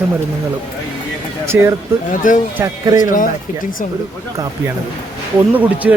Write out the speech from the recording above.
മരുന്നുകളും ചേർത്ത് ചക്കരയിലുണ്ടാക്കിയ ഒരു കാപ്പിയാണിത്. ഒന്ന് കുടിച്ചു.